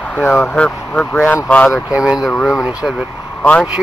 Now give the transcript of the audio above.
You know, her grandfather came into the room and he said, "But aren't you